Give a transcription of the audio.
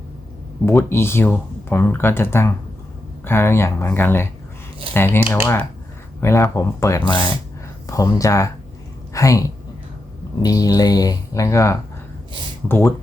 Boost EQ ผมก็จะตั้ง ค่าทุกอย่างเหมือนกันเลย แต่เพียงแต่ว่า เวลาผมเปิดมา ผมจะ ให้ Delay แล้วก็ Boost.